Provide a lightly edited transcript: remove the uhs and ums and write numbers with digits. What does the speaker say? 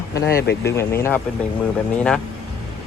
ไม่ได้เบรกดึงแบบนี้นะครับ เป็นเบรกมือแบบนี้นะ